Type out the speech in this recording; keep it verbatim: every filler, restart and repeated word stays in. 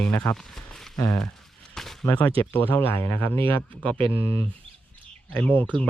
นะครับ เอ่อ ไม่ค่อยเจ็บตัวเท่าไหร่นะครับ นี่ครับก็เป็น ไอ้โม่งครึ่ง